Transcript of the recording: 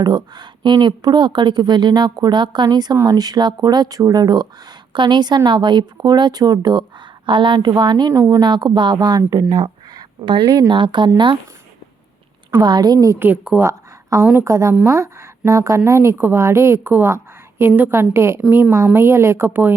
నేను ఎప్పుడు అక్కడికి వెళ్ళినా కూడా కనీసం మనిషిలా కూడా చూడడు. కనీసం నా వైపు కూడా చూడ్డు. అలాంటి వాణ్ణి నువ్వు నాకు బావ అంటున్నావు. మళ్ళీ నాకన్నా వాడే నీకు ఎక్కువ. అవును కదమ్మా, నాకన్నా నీకు వాడే ఎక్కువ. ఎందుకంటే మీ మామయ్య లేకపోయినా.